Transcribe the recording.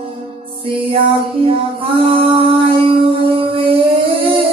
සියක් ආයු.